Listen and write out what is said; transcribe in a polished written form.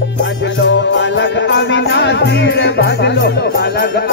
भज लो अलख अविनाशी रे, भज लो अलख।